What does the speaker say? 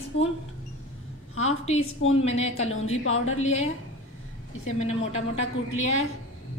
Half tea spoon मैंने कलौंजी powder लिया है, इसे मैंने मोटा मोटा कूट लिया है।